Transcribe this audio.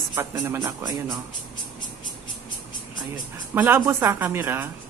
Spot na naman ako. Ayan, oh. Ayan. Malabo sa camera.